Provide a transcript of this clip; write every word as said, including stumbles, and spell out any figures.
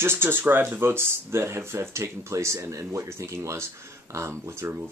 Just describe the votes that have, have taken place and, and what your thinking was um, with the removal.